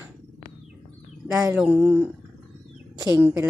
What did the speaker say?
ได้ลง เข่งไป